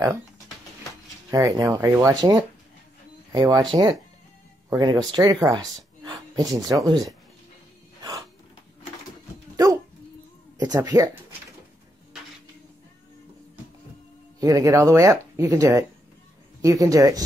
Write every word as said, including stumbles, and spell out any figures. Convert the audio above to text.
Oh. All right, now, are you watching it? Are you watching it? We're gonna go straight across. Mittens, don't lose it. No! It's up here. You're gonna get all the way up? You can do it. You can do it.